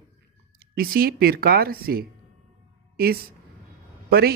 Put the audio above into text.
इसी प्रकार से इस।